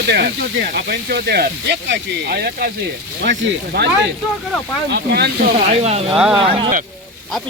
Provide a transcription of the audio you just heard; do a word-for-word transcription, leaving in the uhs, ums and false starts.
આ પંચોતેર, એકાશી, આ એકાશી, બાસી, આ પાંચસો. હા. આપી.